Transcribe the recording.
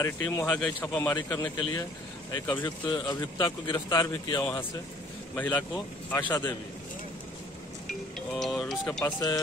हमारी टीम वहाँ गई छापामारी करने के लिए। एक अभियुक्ता को गिरफ्तार भी किया वहाँ से, महिला को, आशा देवी, और उसके पास से